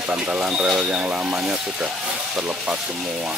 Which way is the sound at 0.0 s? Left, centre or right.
Right.